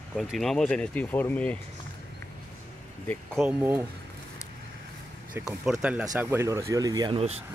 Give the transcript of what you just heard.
Continuamos en este informe de cómo se comportan las aguas y los residuos livianos.